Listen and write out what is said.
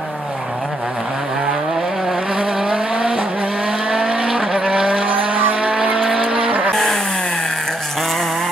(no speech)